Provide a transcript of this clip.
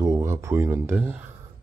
보이는데.